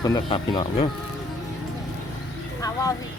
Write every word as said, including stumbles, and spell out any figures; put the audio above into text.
เพิ่นนะครับพี่น้องเด้อ หาว่า